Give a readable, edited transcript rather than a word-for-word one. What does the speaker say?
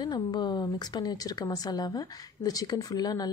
நம்ம மிக்ஸ் பண்ணி வச்சுருக்க மசாலாவை இந்த சிக்கன் ஃபுல்லாக நல்லா.